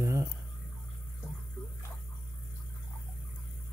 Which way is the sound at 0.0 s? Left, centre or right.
Right.